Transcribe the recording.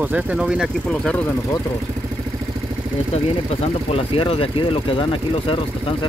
Pues este no viene aquí por los cerros de nosotros. Esta viene pasando por las sierras de aquí, de lo que dan aquí los cerros que están cerca.